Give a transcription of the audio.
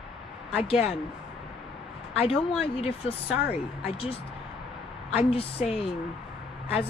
Again, I don't want you to feel sorry. I'm just saying, as